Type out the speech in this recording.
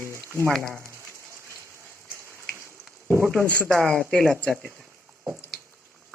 तुम्हाला फुटून सुद्धा तेलात जाते.